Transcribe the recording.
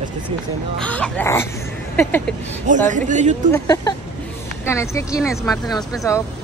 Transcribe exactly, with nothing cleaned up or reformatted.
Este es sin cena. Hola, gente de YouTube. Es que aquí en Smart tenemos pensado.